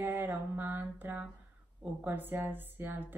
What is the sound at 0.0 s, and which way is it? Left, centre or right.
Mantra, right.